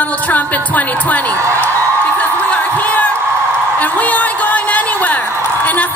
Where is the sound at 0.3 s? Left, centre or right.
Left.